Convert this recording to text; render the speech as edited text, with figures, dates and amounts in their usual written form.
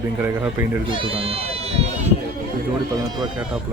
அப்படிங்கிறதுக்காக பெயிண்ட் அடிச்சு விட்ருக்காங்க. இது ஜோடி 18 ரூபா கேட்டாப்புல.